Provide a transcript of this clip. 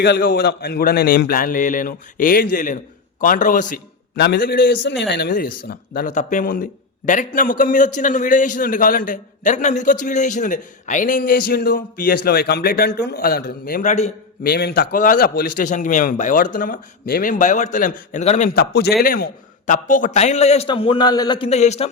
లీగల్గా పోదాం అని కూడా నేను ఏం ప్లాన్ చేయలేను, ఏం చేయలేను. కాంట్రవర్సీ నా మీద వీడియో చేస్తాను, నేను ఆయన మీద చేస్తున్నా, దానిలో తప్పేముంది? డైరెక్ట్ నా ముఖం మీద వచ్చి నన్ను వీడియో చేసిందండి, కావాలంటే డైరెక్ట్ నా మీదకి వచ్చి వీడియో చేసిందండి. ఆయన ఏం చేసిండు? పిఎస్లో పోయి కంప్లైంట్ అంటుండు, అది అంటుండు. మేము రెడీ, మేమేం తక్కువ కాదు. ఆ పోలీస్ స్టేషన్కి మేము భయపడుతున్నామా? మేమేం భయపడతలేము, ఎందుకంటే మేము తప్పు చేయలేము. తప్పు ఒక టైంలో చేసినాం, 3-4 నెలల కింద చేసినాం.